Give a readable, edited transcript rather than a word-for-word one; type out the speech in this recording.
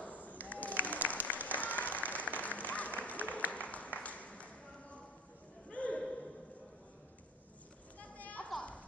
いいね。